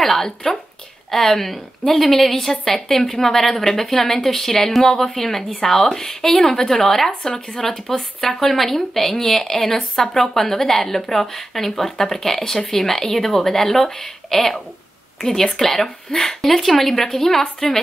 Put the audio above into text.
Tra l'altro, nel 2017 in primavera dovrebbe finalmente uscire il nuovo film di Sao e io non vedo l'ora, solo che sarò tipo stracolma di impegni e non saprò quando vederlo, però non importa perché esce il film e io devo vederlo e io sclero. L'ultimo libro che vi mostro invece